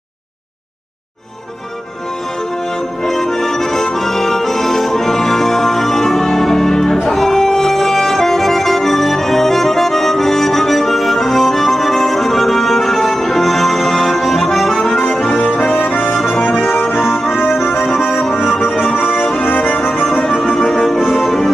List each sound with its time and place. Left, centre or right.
3.0 s accordion: centre
15.7 s accordion: left
18.8 s music: centre
19.4 s music: left
20.1 s music: centre